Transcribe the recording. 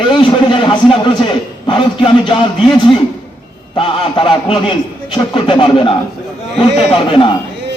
এই স্বৈরাচারী হাসিনা বলেছে, ভারতকে আমি যা দিয়েছি তা আর তারা কোনোদিন শোধ করতে পারবে না, ভুলতে পারবে না।